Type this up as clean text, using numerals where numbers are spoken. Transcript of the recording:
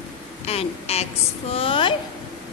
And X for?